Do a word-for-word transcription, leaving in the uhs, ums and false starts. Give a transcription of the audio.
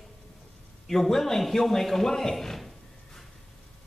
You're willing, He'll make a way.